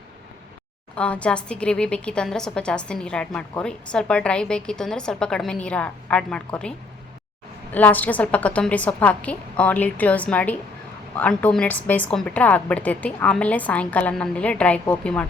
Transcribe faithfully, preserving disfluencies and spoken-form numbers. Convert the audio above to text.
ಜಾಸ್ತಿ ಗ್ರೇವಿ ಬೇಕಿತ್ತಂದ್ರೆ ಸ್ವಲ್ಪ ಜಾಸ್ತಿ ನೀರು ಆ್ಯಡ್ ಮಾಡ್ಕೊರಿ. ಸ್ವಲ್ಪ ಡ್ರೈ ಬೇಕಿತ್ತು ಅಂದರೆ ಸ್ವಲ್ಪ ಕಡಿಮೆ ನೀರು ಆ್ಯಡ್ ಮಾಡ್ಕೊರಿ. ಲಾಸ್ಟ್ಗೆ ಸ್ವಲ್ಪ ಕೊತ್ತಂಬರಿ ಸೊಪ್ಪು ಹಾಕಿ ಲಿಡ್ ಕ್ಲೋಸ್ ಮಾಡಿ ಒಂದು ಟೂ ಮಿನಿಟ್ಸ್ ಬೇಯಿಸ್ಕೊಂಡ್ಬಿಟ್ರೆ ಆಗಿಬಿಡ್ತೈತಿ. ಆಮೇಲೆ ಸಾಯಂಕಾಲ ನಾನಿಲ್ಲಿ ಡ್ರೈ ಗೋಬಿ ಮಾಡಿ.